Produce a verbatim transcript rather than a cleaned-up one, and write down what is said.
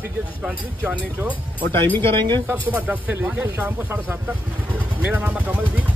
Dispensary Chandni Chowk. और timing करेंगे? Sir सुबह दस से लेके शाम को साढ़े सात तक। मेरा नाम है कमलदीप।